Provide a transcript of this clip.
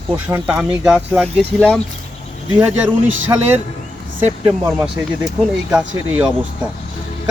পোর্শনটা আমি গাছ লাগিয়েছিলাম 2019 সালের সেপ্টেম্বর মাসে। যে দেখুন এই গাছের এই অবস্থা।